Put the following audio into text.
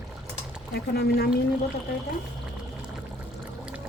এখন আমি নামিয়ে নেব তরকারিটা।